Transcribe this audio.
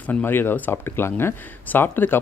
Tiffin மாதிரி ஏதாவது சாப்பிட்டுக்கலாங்க. சாப்பிட்டதுக்கு.